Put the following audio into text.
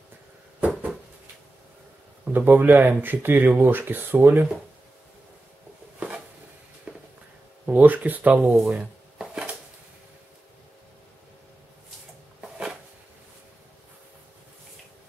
Добавляем 4 ложки соли, ложки столовые.